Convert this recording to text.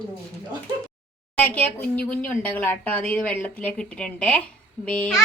ഉണ്ടാക്കിയ കുഞ്ഞു കുഞ്ഞു ഉണ്ടകളാട്ടോ. അത് ഇത് വെള്ളത്തിലേക്ക് ഇട്ടിട്ടുണ്ട്.